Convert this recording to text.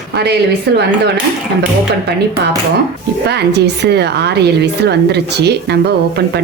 6-7 whistle வந்தோடனே நம்ம open பண்ணி பார்ப்போம். இப்போ 5 விசில் 6-7 விசில் வந்துருச்சு. நம்ம ஓப்பன் பண்ணி.